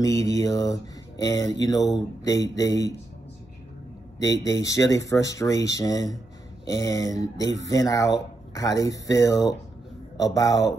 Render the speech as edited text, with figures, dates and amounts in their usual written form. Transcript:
Media, and you know, they share their frustration and they vent out how they feel about.